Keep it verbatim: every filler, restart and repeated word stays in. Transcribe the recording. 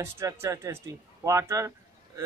Structure testing. Water.